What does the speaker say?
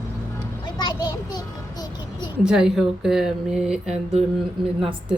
যাই হোক, মেয়ে নাচতে।